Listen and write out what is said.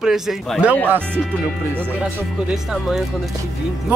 Presente. Vai. Não aceito meu presente. Meu coração ficou desse tamanho quando eu te vi, entendeu?